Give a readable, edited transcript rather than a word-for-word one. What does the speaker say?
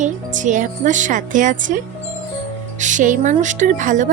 যে আপনার সাথে আছে সেই মানুষটার ভালোবাসা।